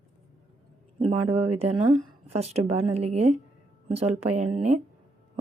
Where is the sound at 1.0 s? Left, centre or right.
Right.